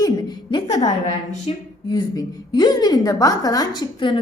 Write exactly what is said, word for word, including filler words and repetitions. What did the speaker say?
Değil mi? Ne kadar vermişim? yüz bin. yüz binin de bankadan çıktığını